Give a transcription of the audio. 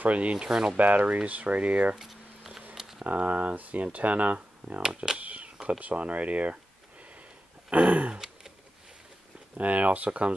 For the internal batteries right here. It's the antenna, you know, it just clips on right here. And it also comes